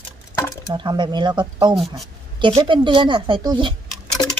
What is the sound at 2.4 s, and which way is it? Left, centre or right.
Speech, centre.